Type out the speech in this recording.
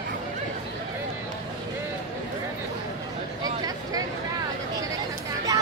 It just turned around. It's gonna come back.